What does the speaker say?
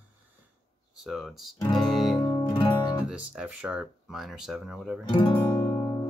So it's A into this F sharp minor 7 or whatever.